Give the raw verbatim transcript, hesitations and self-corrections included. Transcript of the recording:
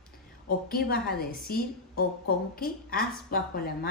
O qué vas a decir, o con qué as bajo la manga.